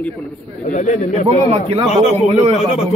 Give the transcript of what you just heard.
Ebongo makila bakongole oyo.